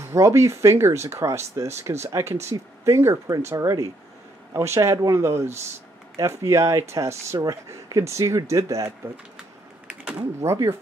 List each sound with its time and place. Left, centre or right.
0.0 s speech: right
9.8 s typing: centre
10.4 s speech: right